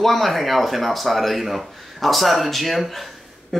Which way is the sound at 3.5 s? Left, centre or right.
Centre.